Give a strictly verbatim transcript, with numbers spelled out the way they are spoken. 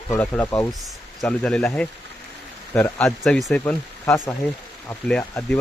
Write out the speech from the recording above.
थोडा थोडा पाऊस चालू झालेला आहे. तर आजचा विषय पण खास आहे आपल्या आदिवासी.